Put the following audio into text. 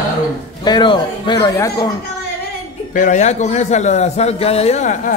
Pero allá con esa lodazal que hay allá.